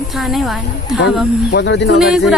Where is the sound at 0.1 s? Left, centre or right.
Centre.